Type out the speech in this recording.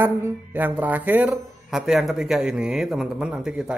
Yang terakhir, HT yang ketiga ini teman-teman nanti kita